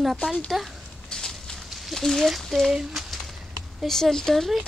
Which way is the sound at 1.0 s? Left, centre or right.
Centre.